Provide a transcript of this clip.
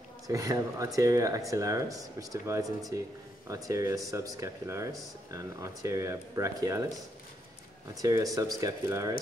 So we have arteria axillaris, which divides into arteria subscapularis and arteria brachialis. Arteria subscapularis